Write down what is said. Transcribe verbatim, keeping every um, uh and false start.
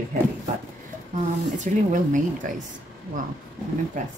Heavy, but um, it's really well made, guys. Wow, I'm impressed.